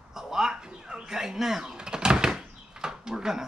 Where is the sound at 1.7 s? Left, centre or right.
Centre.